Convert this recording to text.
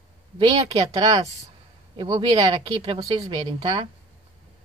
Vem aqui atrás, eu vou virar aqui pra vocês verem, tá?